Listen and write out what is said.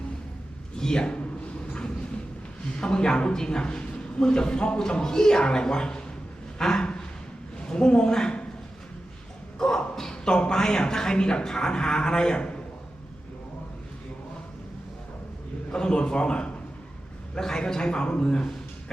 เหี้ย ถ้ามึงอยากรู้จริงอ่ะ มึงจะฟ้องกูทำเหี้ยอะไรวะ ฮะ ผมก็งงนะ ก็ต่อไปอ่ะ ถ้าใครมีหลักฐานหาอะไรอ่ะ ก็ต้องโดนฟ้องอ่ะ แล้วใครก็ใช้ความร่วมมืออะ